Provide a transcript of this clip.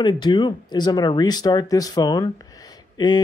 I'm going to do is I'm going to restart this phone.